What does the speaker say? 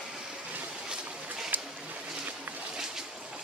(no speech)